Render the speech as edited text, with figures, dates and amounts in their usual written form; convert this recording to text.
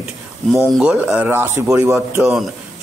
মঙ্গল রাশি পরিবর্তন।